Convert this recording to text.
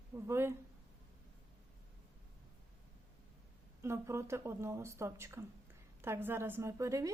Навпроти одного стовпчика. Так, зараз ми перевіримо.